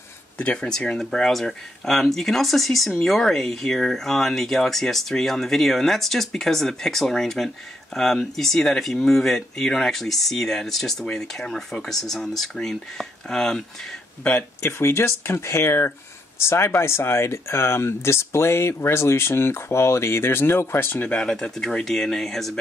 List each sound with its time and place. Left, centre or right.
0.4 s speech: left
0.9 s speech: centre
14.6 s speech: left
21.1 s speech: centre